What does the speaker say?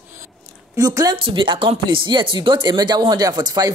You claim to be accomplished, yet you got a major 145.